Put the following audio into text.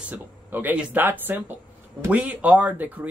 Okay, it's that simple. We are the creators.